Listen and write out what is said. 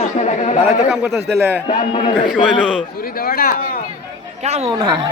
ভালাই তো কাম করতেছ তাহলে। কি হইলো? কেমন?